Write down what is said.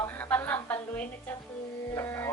ปันร่ำปันรวยนะเจ้าเพื่อน